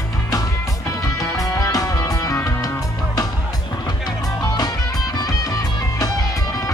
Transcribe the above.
(no speech)